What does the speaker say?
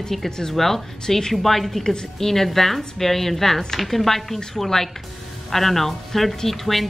Tickets as well. So if you buy the tickets in advance, very advanced, you can buy things for like, I don't know, 30, 20.